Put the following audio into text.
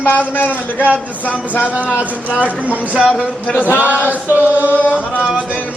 Mallikarjuna Swamy Sadhana చంద్రార్కం వంశాభివృద్ధి Amaravati.